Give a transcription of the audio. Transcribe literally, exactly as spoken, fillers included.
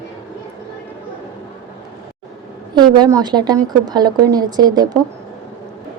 এইবার মশলাটা আমি খুব ভালো করে নেড়েচেড়ে দেব।